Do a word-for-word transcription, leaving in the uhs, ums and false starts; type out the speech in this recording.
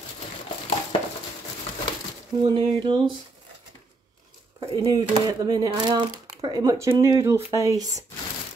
More noodles. Pretty noodly at the minute I am. Pretty much a noodle face.